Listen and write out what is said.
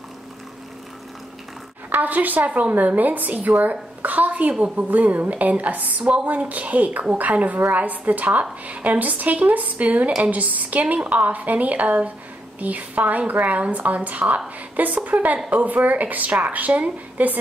After several moments, your coffee will bloom and a swollen cake will kind of rise to the top. And I'm just taking a spoon and just skimming off any of the fine grounds on top. This will prevent over extraction. This